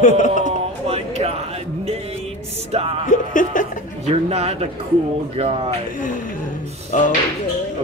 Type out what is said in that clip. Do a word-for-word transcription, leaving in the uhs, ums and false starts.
Oh my god, Nate, stop. You're not a cool guy. Oh,